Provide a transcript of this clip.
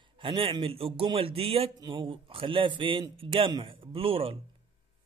هنعمل الجمل ديت نخليها فين؟ جمع، plural.